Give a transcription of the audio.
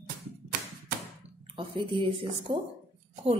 और फिर धीरे से इसको खोल।